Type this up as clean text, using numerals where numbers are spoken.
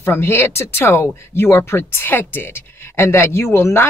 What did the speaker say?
From head to toe, you are protected, and that you will not